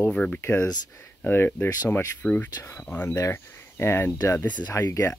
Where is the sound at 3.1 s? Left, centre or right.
Left.